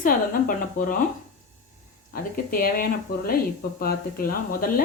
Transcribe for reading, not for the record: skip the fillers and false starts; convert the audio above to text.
சாதம் தான் பண்ண போகிறோம். அதுக்கு தேவையான பொருளை இப்போ பார்த்துக்கலாம். முதல்ல.